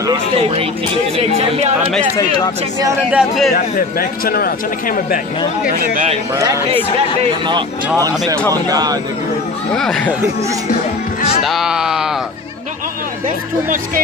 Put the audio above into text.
Mixtape. Check me out on My mixtape dropping. Check me out on that pit. That pit, man. Turn around. Turn the camera back, man. Turn it back, bro. Back page, back page. No, I've been coming up. Stop. No, that's too much.